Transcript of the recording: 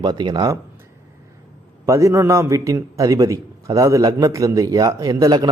பார்த்தீங்கன்னா 11ஆம் வீட்டின் அதிபதி, அதாவது லக்னத்திலிருந்து எந்த லக்னம்.